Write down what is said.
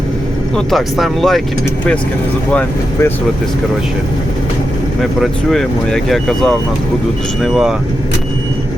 Ну так, ставимо лайки, підписки, не забуваємо підписуватись, коротше. Ми працюємо, як я казав, у нас будуть жнива.